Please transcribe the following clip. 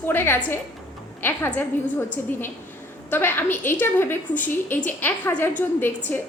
পড়ে গেছে, 1000 ভিউজ হচ্ছে দিনে। তবে আমি এইটা ভেবে খুশি, এই যে 1000 জন দেখছে।